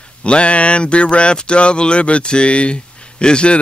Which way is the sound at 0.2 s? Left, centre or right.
Left.